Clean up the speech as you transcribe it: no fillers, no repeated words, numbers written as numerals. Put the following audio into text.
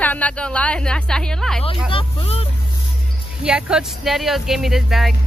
I'm not gonna lie, and I sat here and lied. Oh, you got food? Yeah, Coach Nerios gave me this bag.